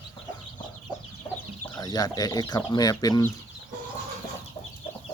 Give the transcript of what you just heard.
ทายาท AX ครับแม่เป็น